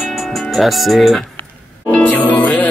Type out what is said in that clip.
That's it. You.